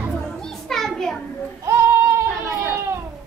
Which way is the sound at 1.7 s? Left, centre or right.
Right.